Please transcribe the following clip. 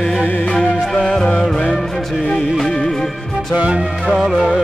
That are empty turn color.